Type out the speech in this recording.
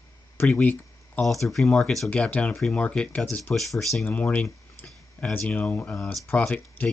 Pretty weak all through pre-market, so gap down in pre-market. Got this push first thing in the morning. As you know, it's profit.